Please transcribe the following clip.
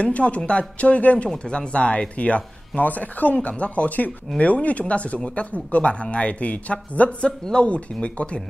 Khiến cho chúng ta chơi game trong một thời gian dài thì nó sẽ không cảm giác khó chịu. Nếu như chúng ta sử dụng một các vụ cơ bản hàng ngày thì chắc rất rất lâu thì mới có thể.